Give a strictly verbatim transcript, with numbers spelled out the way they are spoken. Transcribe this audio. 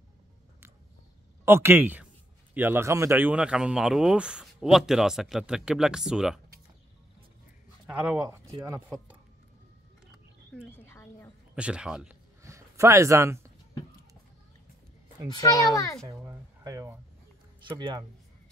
Okay، يلا غمض عيونك، عمل معروف، وطي راسك لتركب لك الصورة. على وقتي أنا بحطها. مش الحال اليوم. مش الحال. فإذا إنسان. حيوان. حيوان حيوان، شو بيعمل؟